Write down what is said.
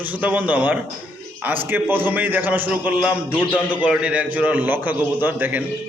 শ্রোতা বন্ধু আমার, আজকে প্রথমেই দেখানো শুরু করলাম দুর্দান্ত কোয়ালিটির এক জোড়া লক্ষা কবুতর। দেখেন।